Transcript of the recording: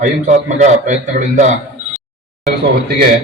ಅಹಿಂಸಾತ್ಮಕ ಪ್ರಯತ್ನಗಳಿಂದ ಹೊತ್ತಿಗೆ.